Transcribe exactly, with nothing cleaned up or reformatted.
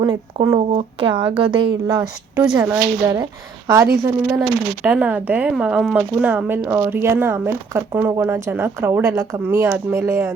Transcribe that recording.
ಎತ್ಕೊಂಡು ಹೋಗೋಕ್ಕೆ ಆಗೋದೇ ಇಲ್ಲ, ಅಷ್ಟು ಜನ ಇದ್ದಾರೆ. ಆ ರೀಸನಿಂದ ನಾನು ರಿಟರ್ನ್ ಆದೆ. ಮಗುನ ಆಮೇಲೆ, ರಿಯಾನ ಆಮೇಲೆ ಕರ್ಕೊಂಡು ಹೋಗೋಣ, ಜನ ಕ್ರೌಡೆಲ್ಲ ಕಮ್ಮಿ ಆದಮೇಲೆ.